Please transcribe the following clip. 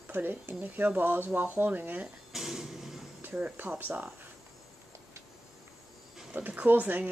Put it in the Killballs while holding it till it pops off. But the cool thing